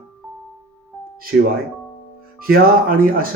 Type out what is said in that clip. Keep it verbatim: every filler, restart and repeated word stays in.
शिवाय ह्या आणि अशा.